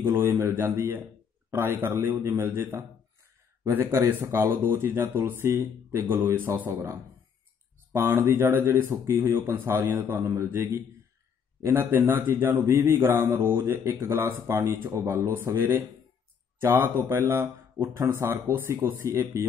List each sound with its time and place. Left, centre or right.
0.0 s speech: right
6.7 s speech: right
7.9 s speech: right
15.2 s speech: right